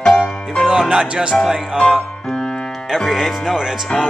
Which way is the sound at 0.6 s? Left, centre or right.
Right.